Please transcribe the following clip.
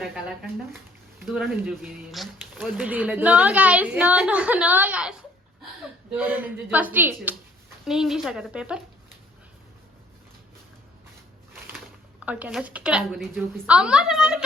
కళాఖండం దూరం నుంచి చూపి దీవెన. వద్దు దీవెన. No guys, no, no, no guys. దూరం నుంచి ఫస్ట్ చూపించు. నేను తీసా కదా పేపర్. ఓకే, ఇక్కడ. ఆగు, నేను చూపిస్తా. అమ్మ.